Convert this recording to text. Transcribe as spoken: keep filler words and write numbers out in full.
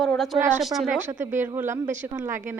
ওরা চলে আসার পর আমরা একসাথে বের হলাম, বেশিক্ষণ লাগে না।